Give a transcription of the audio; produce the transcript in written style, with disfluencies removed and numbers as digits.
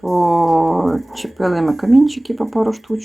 Почепили ми камінчики по пару штучок.